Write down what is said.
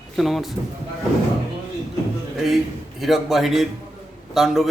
কেন মারছে? এই হীরক বাহিনীর তাণ্ডবে।